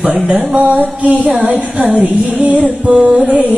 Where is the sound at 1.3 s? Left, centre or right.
Right.